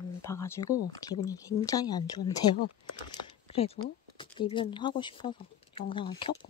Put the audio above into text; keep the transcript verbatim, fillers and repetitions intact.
봐가지고 기분이 굉장히 안 좋은데요. 그래도 리뷰는 하고 싶어서 영상을 켰고.